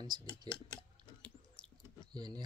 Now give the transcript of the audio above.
Sedikit. Ini.